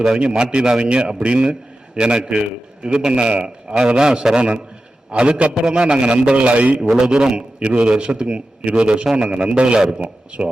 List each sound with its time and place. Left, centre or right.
0.1 s a man's voice: right
6.9 s a man's voice: centre